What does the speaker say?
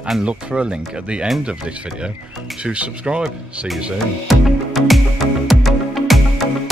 And look for a link at the end of this video to subscribe. See you soon.